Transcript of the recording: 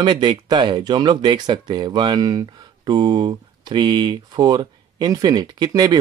हमें देखता है, जो हम लोग देख सकते हैं, 1 2 3 4 इन्फिनिट, कितने भी।